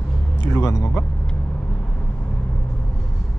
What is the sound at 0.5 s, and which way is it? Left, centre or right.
Speech, left.